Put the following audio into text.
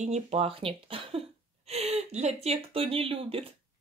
И не пахнет. Для тех, кто не любит.